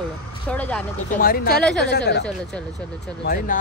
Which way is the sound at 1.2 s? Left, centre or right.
Left.